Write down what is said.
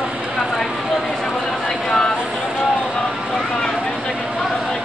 ください。次の電車ご乗車いきます。